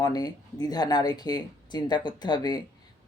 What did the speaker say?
মনে দ্বিধা না রেখে চিন্তা করতে হবে।